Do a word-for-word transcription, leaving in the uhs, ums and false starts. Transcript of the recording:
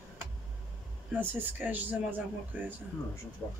Não sei se queres dizer mais alguma coisa. Não, a gente vai.